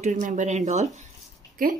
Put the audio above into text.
To remember and all. Okay.